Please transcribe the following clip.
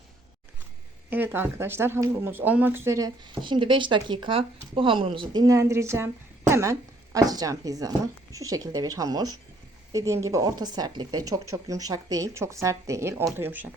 Evet arkadaşlar, hamurumuz olmak üzere. Şimdi 5 dakika bu hamurumuzu dinlendireceğim. Hemen açacağım pizzamı. Şu şekilde bir hamur. Dediğim gibi orta sertlikte, çok çok yumuşak değil, çok sert değil, orta yumuşak.